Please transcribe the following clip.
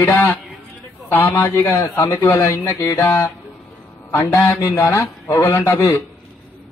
ක්‍රීඩා සමාජික සමිතිවල ඉන්න ක්‍රීඩා කණ්ඩායම් ඉන්නවා නම් ඔයගොල්ලන්ට අපි.